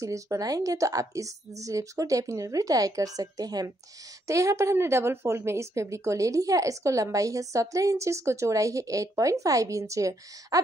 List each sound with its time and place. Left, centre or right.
0.0 s speech: right
4.3 s speech: right